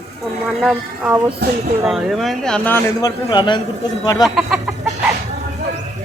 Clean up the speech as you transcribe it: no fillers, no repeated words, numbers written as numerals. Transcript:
అమ్మ, అన్న వస్తుంది చూడండి. ఏమైంది అన్న? అన్న ఎందుకు పడుతుంది ఇప్పుడు? అన్న ఎందుకు గుర్తుకొస్తుంది? పాడువా.